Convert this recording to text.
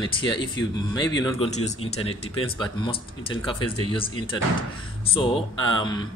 Here, if you maybe you're not going to use internet, depends, but most internet cafes, they use internet. So.